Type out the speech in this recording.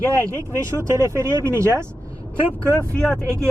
Geldik ve şu teleferiğe bineceğiz. Tıpkı Fiat Egea.